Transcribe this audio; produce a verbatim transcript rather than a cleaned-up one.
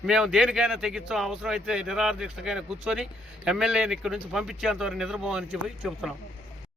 మేము దేనికైనా తెగించాం. అవసరమైతే నిరాహార దీక్షకైనా కూర్చొని ఎమ్మెల్యేని ఇక్కడి నుంచి పంపించేంతవరకు నిద్రపోమని చెప్పి చెబుతున్నాం.